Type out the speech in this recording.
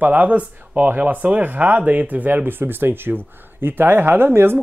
Palavras, ó, relação errada entre verbo e substantivo. E tá errada mesmo.